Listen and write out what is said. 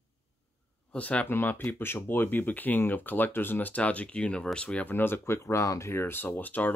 What's happening, my people? It's your boy Beeba King of Collectors and Nostalgic Universe. We have another quick round here, so we'll start